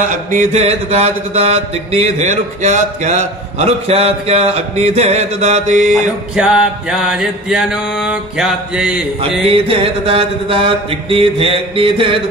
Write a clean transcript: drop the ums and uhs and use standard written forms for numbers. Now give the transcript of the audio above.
अग्नीधे ददाति ददात्यग्नीधेऽनुख्यात्य अनुख्यात्य अग्नीधे ददाति। अनुख्यात्यायत्यनुख्यात्यै। अग्नीधे ददाति ददात्यग्नीधे अग्नीधे।